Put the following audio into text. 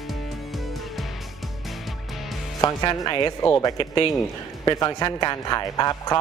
ฟังก์ชัน ISO bracketing เป็นฟังก์ชันการถ่ายภาพคร่อม